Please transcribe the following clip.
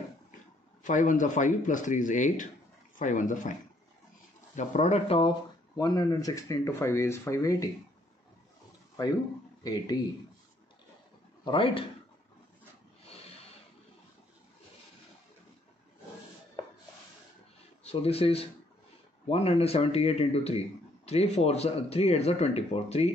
5 1s are 5 plus 3 is 8, 5 1s are 5. The product of 116 into 5 is 580. 580. Right? So this is 178 into 3. 3 4s, 3 8s are 24. 3.